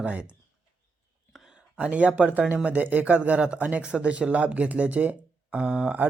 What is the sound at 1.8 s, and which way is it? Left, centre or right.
Speech, right.